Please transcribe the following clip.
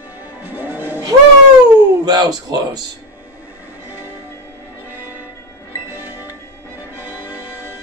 Woo! That was close.